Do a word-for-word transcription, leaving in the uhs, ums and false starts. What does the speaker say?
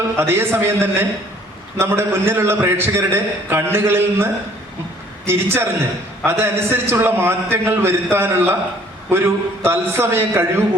അതേസമയം തന്നെ നമ്മുടെ മുന്നിലുള്ള പ്രേക്ഷകരുടെ കണ്ണുകളിൽ നിന്ന് തിരിച്ചറിഞ്ഞ് അതനുസരിച്ചുള്ള മാറ്റങ്ങൾ വരുത്താനുള്ള ഒരു തത്സമയ കഴിവ്.